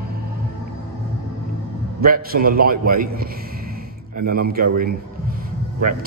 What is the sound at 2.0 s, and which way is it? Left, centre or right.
A man's voice, right.